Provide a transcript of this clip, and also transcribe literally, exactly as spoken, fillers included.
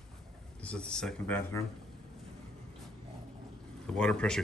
This is the second bathroom. The water pressure.